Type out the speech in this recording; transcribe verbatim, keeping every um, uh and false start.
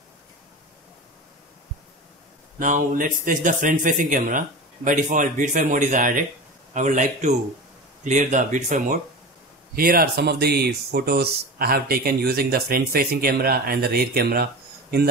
Now let's test the front facing camera. By default, beautify mode is added. I would like to clear the beautify mode. Here are some of the photos I have taken using the front facing camera and the rear camera. In the